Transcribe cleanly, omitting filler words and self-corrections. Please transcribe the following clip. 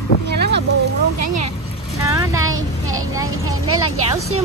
Nghe rất là buồn luôn cả nhà. Đó, đây hàng đây là giảo siêu.